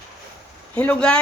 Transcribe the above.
Hello guys.